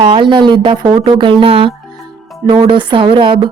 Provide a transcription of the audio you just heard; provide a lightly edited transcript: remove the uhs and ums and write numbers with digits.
ಹಾಲ್ನಲ್ಲಿದ್ದ ಫೋಟೋಗಳನ್ನ ನೋಡೋ ಸೌರಭ್.